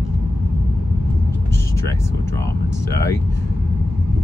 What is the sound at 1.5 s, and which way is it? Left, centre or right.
Speech, centre.